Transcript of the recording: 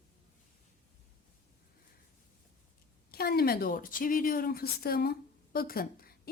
Kendime doğru çeviriyorum fıstığımı. Bakın.